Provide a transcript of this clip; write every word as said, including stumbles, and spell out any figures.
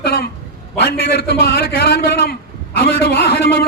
നിർത്തണം. വണ്ടി നിർത്തുമ്പോ ആള് കയറാൻ വരണം. അവരുടെ വാഹനം അവിടെ.